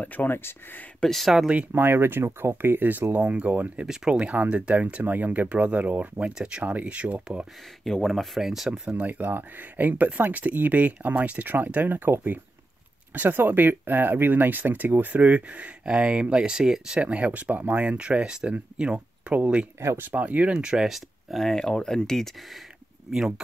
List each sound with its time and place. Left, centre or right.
0.0 s speech: left
1.0 s speech: centre
1.7 s speech: right; by 7.4 s centre
7.8 s speech: centre
9.0 s speech: right; by 22.3 s centre
23.1 s speech: centre